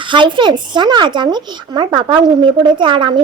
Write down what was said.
Hi friends, জানো আজ আমি আমার বাবা ঘুমিয়ে পড়েছে আর আমি।